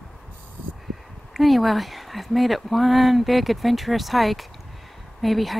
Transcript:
Anyway, I've made it one big adventurous hike. Maybe